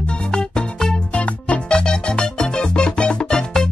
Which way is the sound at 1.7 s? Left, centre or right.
Left.